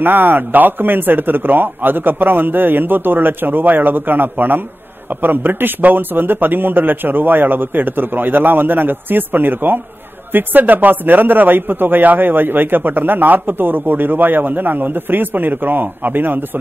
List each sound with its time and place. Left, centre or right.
0.0 s speech: right